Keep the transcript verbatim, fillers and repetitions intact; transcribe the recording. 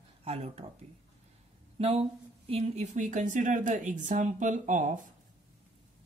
Allotropy. Now in if we consider the example of.